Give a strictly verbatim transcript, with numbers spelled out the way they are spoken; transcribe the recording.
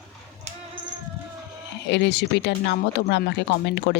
এই রেসিপিটার নামও তোমরা আমাকে কমেন্ট করে।